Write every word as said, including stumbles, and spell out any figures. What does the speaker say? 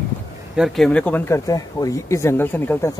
यार कैमरे को बंद करते हैं और इस जंगल से निकलते हैं।